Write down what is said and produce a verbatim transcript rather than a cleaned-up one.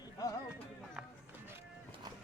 हाँ हाँ।